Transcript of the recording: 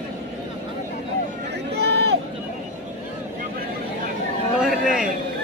ওরে।